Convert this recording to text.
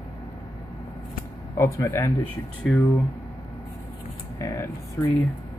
Ultimate End issue 2 and 3.